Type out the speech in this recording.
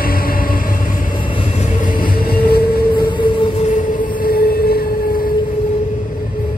(no speech)